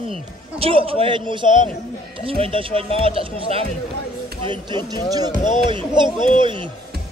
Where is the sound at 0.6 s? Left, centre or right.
Right.